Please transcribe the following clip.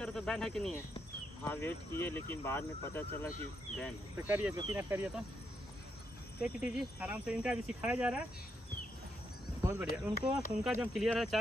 तो बैन है कि नहीं है? हाँ, वेट किए, लेकिन बाद में पता चला कि बैन है। तो करिए इसको 3 करिए तो take it easy, आराम से। इनका भी सिखाया जा रहा है, बहुत बढ़िया। उनका जब क्लियर है।